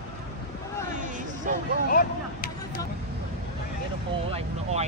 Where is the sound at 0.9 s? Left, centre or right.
Right.